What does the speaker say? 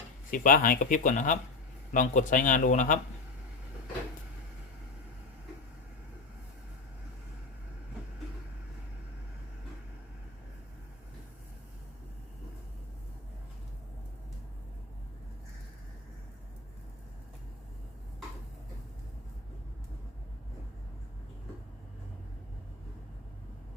สีฟ้าหายกระพริบก่อนนะครับ ลองกดใช้งานดูนะครับ